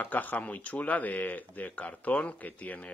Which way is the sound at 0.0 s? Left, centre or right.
Left.